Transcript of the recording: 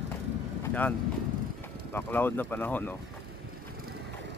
Yan. Bacloud na panahon, no.